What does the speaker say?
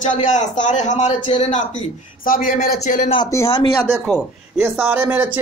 चलिए आया, सारे हमारे चेले नाती सब, ये मेरे चेले नाती हैं मियाँ, देखो ये सारे मेरे।